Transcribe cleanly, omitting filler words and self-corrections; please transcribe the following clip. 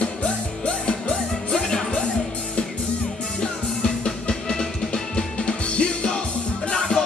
Here you go. And I go.